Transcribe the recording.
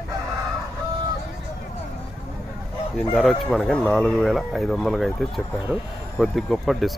దీని ధర వచ్చి మనకి 4,500గా అయితే చెప్పారు. కొద్ది గొప్ప.